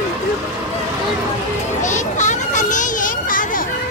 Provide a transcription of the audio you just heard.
ఏం కాదు తల్లి, ఏం కాదు.